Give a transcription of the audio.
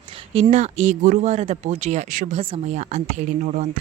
ಇನ್ನು ಈ ಗುರುವಾರದ ಪೂಜೆಯ ಶುಭ ಸಮಯ ಅಂತ ಹೇಳಿ ನೋಡುವಂಥ.